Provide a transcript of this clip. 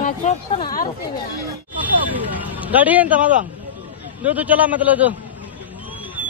ᱪᱚᱯ ᱠᱟᱱᱟ ᱟᱨ ᱪᱮᱫ ᱢᱮᱱᱟᱜᱼᱟ? ᱜᱟᱹᱰᱤ ᱮᱱ ᱛᱟᱢᱟ ᱵᱟᱝ? ᱫᱩ, ᱫᱩ, ᱪᱟᱞᱟᱜ ᱢᱮ ᱛᱟᱦᱞᱮ ᱫᱩ᱾